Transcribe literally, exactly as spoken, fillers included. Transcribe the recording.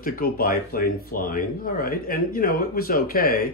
Elliptical biplane flying, all right, and you know, it was okay.